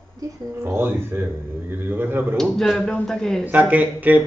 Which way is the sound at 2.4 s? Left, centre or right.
Centre.